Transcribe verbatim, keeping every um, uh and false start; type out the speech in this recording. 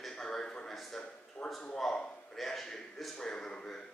Take my right foot and I step towards the wall, but actually this way a little bit.